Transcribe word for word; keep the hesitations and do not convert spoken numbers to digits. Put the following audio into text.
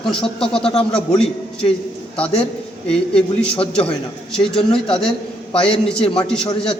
যখন সত্য কথাটা আমরা বলি, সেই তাদের এই এগুলি সহ্য হয় না। সেই জন্যই তাদের পায়ের নিচের মাটি সরে যাচ্ছে।